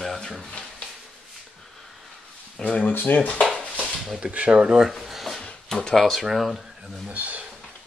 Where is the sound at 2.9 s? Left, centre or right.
Left.